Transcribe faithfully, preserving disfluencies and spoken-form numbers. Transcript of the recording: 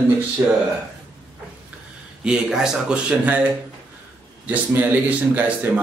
Mixture. ये एक ऐसा क्वेश्चन है जिसमें एलिगेशन का इस्तेमाल।